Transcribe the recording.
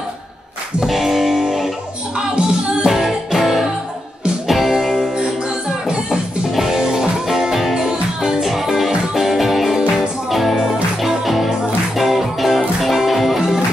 I wanna let it out, 'cause I can feel it on the back of my tongue, on the back of my tongue.